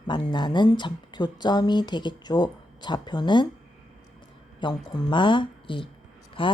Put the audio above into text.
만나는 점, 교점이 되겠죠. 좌표는 0,2가.